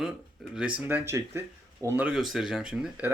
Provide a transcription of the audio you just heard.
Resimden çekti. Onları göstereceğim şimdi. Eren.